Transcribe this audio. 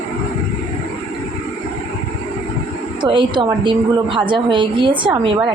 তো এই তো আমার ডিমগুলো ভাজা হয়ে গিয়েছে। আমি এবার